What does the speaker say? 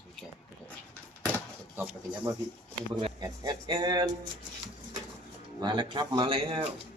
แกะก็ได้ ตบแล้วก็ยับมาพี่ให้เบิ่งแล้วแอนแอนแอน มาแล้วครับมาแล้ว